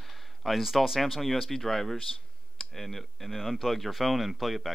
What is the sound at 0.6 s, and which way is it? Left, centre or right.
Speech, centre.